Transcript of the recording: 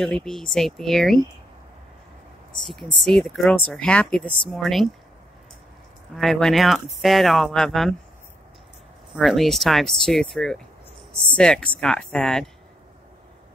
Jillybees Apiary. As you can see, the girls are happy this morning. I went out and fed all of them, or at least hives 2 through 6 got fed.